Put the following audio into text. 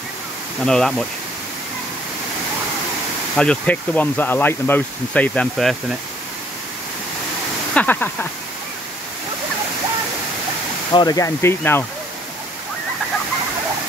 I know that much. I'll just pick the ones that I like the most and save them first, innit? Oh, they're getting deep now.